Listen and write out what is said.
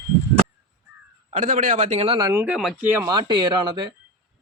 அடுத்தபடியாக பார்த்தீங்கன்னா நன்கு மக்கிய மாட்டு ஏரானது.